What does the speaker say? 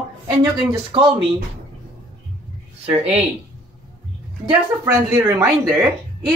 And you can just call me Sir A. Just a friendly reminder,